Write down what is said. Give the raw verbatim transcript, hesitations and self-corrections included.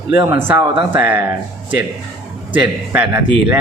เรื่องมันเศร้าตั้งแต่เจ็ดเจ็ดแปดนาทีแรก